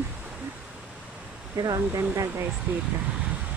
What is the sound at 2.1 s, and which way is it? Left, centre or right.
Speech, right.